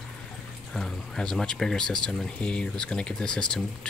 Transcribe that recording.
Has a much bigger system, and he was going to give the system